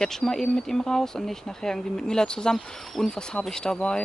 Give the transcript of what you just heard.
Jetzt schon mal eben mit ihm raus und nicht nachher irgendwie mit Mila zusammen. Und was habe ich dabei?